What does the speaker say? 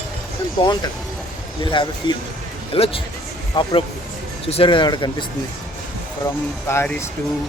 బాగుంటుంది. Will have a feel. వెళ్ళొచ్చు అప్పుడప్పుడు. చూసారు కదా, అక్కడ కనిపిస్తుంది, from Paris to.